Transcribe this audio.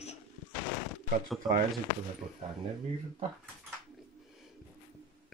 Katsotaan ensin, tuleeko tänne virta.